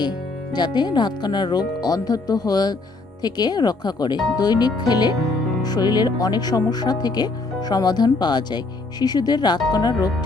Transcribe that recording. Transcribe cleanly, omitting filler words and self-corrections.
যাতে রাতকানা রোগ অন্ধত্ব হওয়া থেকে রক্ষা করে। দৈনিক খেলে শরীরের অনেক সমস্যা থেকে সমাধান পাওয়া যায়। শিশুদের রাতকানা রোগ।